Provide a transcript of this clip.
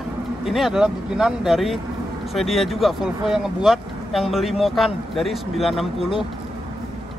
Ini adalah bikinan dari Swedia juga, Volvo yang ngebuat, yang melimokan dari 960.